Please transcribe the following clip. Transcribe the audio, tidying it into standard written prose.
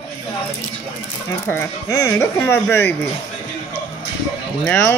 Okay. Look at my baby. Now.